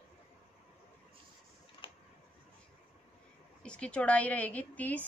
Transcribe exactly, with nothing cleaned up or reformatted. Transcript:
इसकी चौड़ाई रहेगी तीस।